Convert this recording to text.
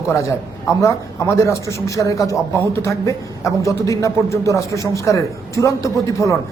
করা যায়। আমরা আমাদের রাষ্ট্র সংস্কারের কাজ অব্যাহত থাকবে এবং যতদিন না পর্যন্ত রাষ্ট্র সংস্কারের চূড়ান্ত প্রতিফলন।